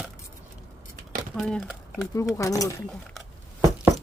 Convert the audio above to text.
아니야, 물고 가는 것 좀 봐.